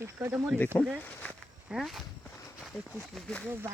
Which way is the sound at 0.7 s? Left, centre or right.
Left.